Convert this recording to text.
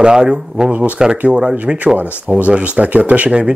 Horário, vamos buscar aqui o horário de 20 horas. Vamos ajustar aqui até chegar em 20.